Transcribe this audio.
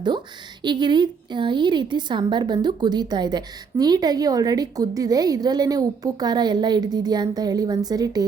ಈಗ ಈ ರೀತಿ ಸಾಂಬಾರು ಬಂದು ಕುದೀತಾ ಇದೆ. ನೀಟಾಗಿ ಆಲ್ರೆಡಿ ಕುದ್ದಿದೆ. ಇದರಲ್ಲೇ ಉಪ್ಪು ಖಾರ ಎಲ್ಲ ಹಿಡ್ದಿದ್ಯಾ ಅಂತ ಹೇಳಿ ಒಂದ್ಸರಿ.